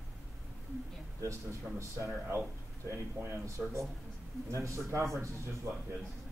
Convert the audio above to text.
Yeah. Distance from the center out to any point on the circle. And then the circumference is just what, kids?